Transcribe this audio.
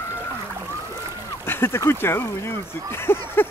Itt a kutya úgy úszik.